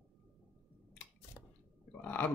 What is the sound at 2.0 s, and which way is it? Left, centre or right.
Stomach rumble, left.